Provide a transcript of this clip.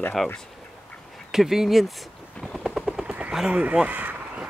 The house. Convenience. I don't want.